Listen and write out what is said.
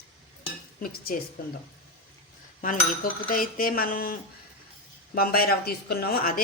Mix చేసుకుందాం. మనం ఏ కప్పుతో అయితే మనం బొంబాయి రవ్వ తీసుకున్నామో అదే.